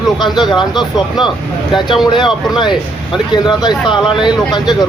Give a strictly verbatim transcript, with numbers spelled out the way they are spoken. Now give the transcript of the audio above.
लोकांचं घरांचं स्वप्न त्याच्यामुळे अपूर्ण आहे आणि केंद्राचा हिस्सा आला नाही, लोकांचे घर.